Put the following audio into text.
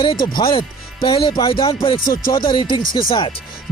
करें तो भारत पहले पायदान पर 114 रेटिंग्स के साथ।